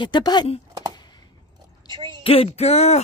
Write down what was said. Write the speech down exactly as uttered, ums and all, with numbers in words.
Hit the button. Good girl.